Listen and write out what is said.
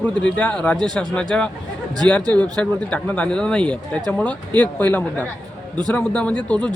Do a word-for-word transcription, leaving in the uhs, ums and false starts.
अधिकृतरित्या राज्य शासनाच्या जी आरच्या वेबसाईटवरती टाकण्यात आलेला नाही आहे. त्याच्यामुळं एक पहिला मुद्दा. दुसरा मुद्दा म्हणजे तो जो.